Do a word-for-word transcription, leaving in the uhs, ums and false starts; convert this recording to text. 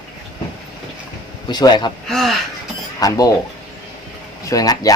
ผู้ช่วยครับ พานโบ ช่วยงัดยา